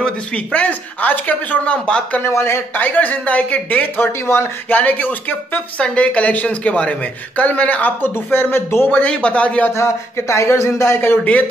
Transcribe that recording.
This week. Friends, आज के episode में हम बात करने वाले हैं टाइगर जिंदा है के डे 31 यानी कि उसके fifth Sunday collections के बारे में। कल मैंने आपको दोपहर में 2 बजे ही बता दिया था कि टाइगर जिंदा है का जो डे